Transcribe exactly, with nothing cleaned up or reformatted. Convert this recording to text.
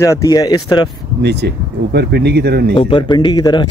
जाती है इस तरफ, नीचे, ऊपर पिंडी की तरफ, नीचे ऊपर पिंडी की तरफ।